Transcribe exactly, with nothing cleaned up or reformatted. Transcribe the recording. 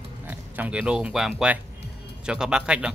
Đấy, trong cái lô hôm qua em quay cho các bác khách đang.